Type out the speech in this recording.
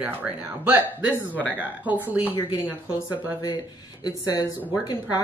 Out right now, but this is what I got. Hopefully you're getting a close-up of it. It says work in